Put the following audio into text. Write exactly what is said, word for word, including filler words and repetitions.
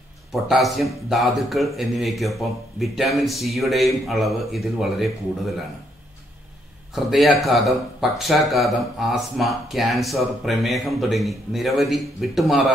Potassium, ധാതുക്കൾ എന്നിവയ്ക്കൊപ്പം vitamin സിയുടെയും അളവ് ഇതിൽ വളരെ കൂടുതലാണ്. ഹൃദയാഘാതം, പക്ഷാഘാതം, ആസ്മ, ക്യാൻസർ, പ്രമേഹം തുടങ്ങി നിരവധി വിട്ടുമാറാ.